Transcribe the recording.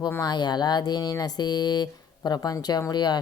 उपमा याला देणे नसे. प्रपंचामुळे.